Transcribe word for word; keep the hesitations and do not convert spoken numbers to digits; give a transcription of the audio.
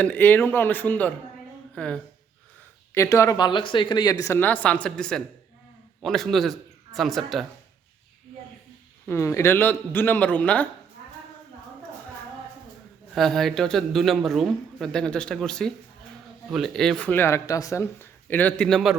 এই রুমটা অনেক সুন্দর। হ্যাঁ, এটা আরো ভালো লাগছে। এখানে ইয়ে দিচ্ছেন না, সানসেট দিচ্ছেন, অনেক সুন্দর হয়েছে সানসেটটা। হুম, এটা হলো দুই নম্বর রুম না? হ্যাঁ হ্যাঁ, এটা হচ্ছে দুই নম্বর রুম, দেখার চেষ্টা করছি। বলে এই ফুলে আরেকটা আছেন, এটা হচ্ছে তিন নম্বর।